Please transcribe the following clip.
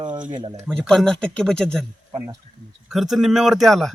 गेलेला आहे. म्हणजे 50% बचत झाली. 50%. खर्च निम्म्यावरती आला.